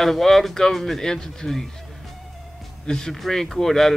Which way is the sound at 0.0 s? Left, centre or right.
Centre.